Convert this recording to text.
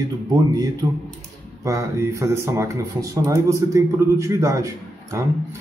Bonito e fazer essa máquina funcionar e você tem produtividade, tá?